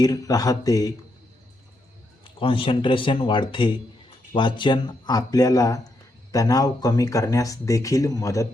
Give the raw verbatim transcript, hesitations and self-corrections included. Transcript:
राहते, कॉन्सन्ट्रेशन वाढते. वाचन आपल्याला तणाव कमी करण्यास देखील मदत.